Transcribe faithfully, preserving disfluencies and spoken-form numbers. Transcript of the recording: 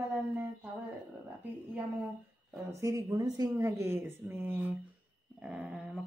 බලන්න තව අපි යමු සිරි ගුණසිංහගේ මේ.